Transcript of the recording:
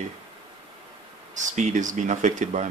speed is being affected by